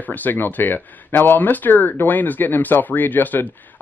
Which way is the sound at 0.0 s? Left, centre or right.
Left.